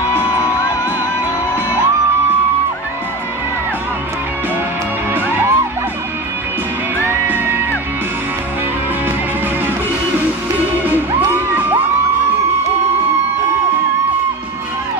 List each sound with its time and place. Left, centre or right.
5.1 s music: right
7.0 s music: right
10.8 s music: right